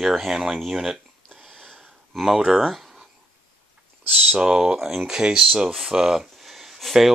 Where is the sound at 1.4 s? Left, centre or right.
Centre.